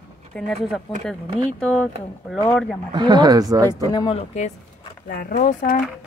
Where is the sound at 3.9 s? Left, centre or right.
Left.